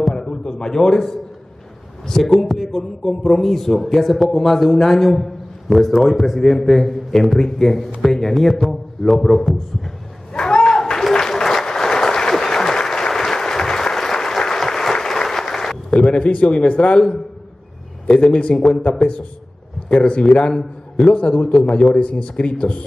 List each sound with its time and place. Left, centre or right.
0.0 s a sound: centre
0.9 s a man's voice: centre
6.4 s a man's voice: centre
10.3 s applause: left
15.9 s a man's voice: left
18.0 s a man's voice: left